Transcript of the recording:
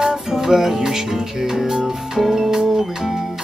That you should care for me.